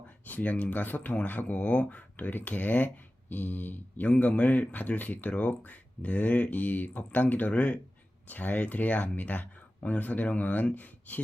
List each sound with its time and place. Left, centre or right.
0.3 s speech: left